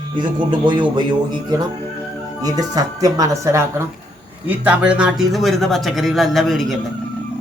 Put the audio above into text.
ഇത് കൊണ്ടുപോയി ഉപയോഗിക്കണം. ഇതിന്റെ സത്യം മനസ്സിലാക്കണം. ഈ തമിഴ്നാട്ടിൽ നിന്ന് വരുന്ന പച്ചക്കറികളല്ല മേടിക്കേണ്ടത്.